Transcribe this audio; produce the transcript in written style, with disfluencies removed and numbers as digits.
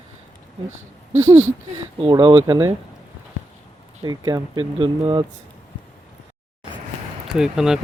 ওরাও এখানে এই ক্যাম্পের জন্য আছে। তো এখানে।